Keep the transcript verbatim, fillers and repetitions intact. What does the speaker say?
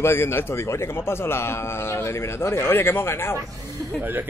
Iba diciendo esto, digo, oye, que hemos pasado la, la eliminatoria, oye, que hemos ganado. Yo es que